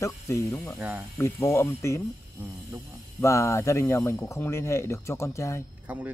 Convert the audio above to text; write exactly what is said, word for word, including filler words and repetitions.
Tức gì đúng không ạ? À. Bịt vô âm tín. Ừ, đúng rồi. Và gia đình nhà mình cũng không liên hệ được cho con trai. Không liên.